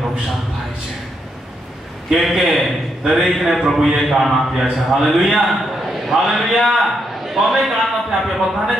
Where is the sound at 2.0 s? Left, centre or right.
Centre.